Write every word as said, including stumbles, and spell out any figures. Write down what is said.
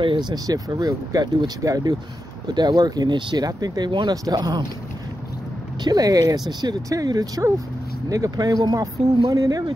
Players and shit for real. You gotta do what you gotta do. Put that work in and shit. I think they want us to um kill their ass and shit, to tell you the truth. Nigga playing with my food money and everything.